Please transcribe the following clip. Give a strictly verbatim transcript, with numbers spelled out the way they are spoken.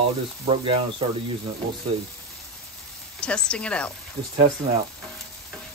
I just broke down and started using it. We'll see. Testing it out. Just testing out.